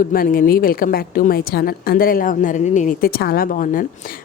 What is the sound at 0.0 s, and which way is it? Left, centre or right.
A woman's voice, left.